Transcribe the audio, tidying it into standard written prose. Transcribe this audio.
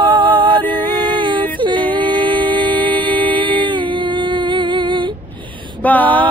Is He?